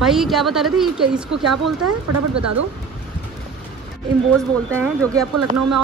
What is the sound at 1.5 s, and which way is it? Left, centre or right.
Speech, right.